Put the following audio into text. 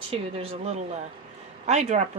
Too. There's a little eyedropper.